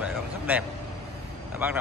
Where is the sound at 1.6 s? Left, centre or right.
Centre.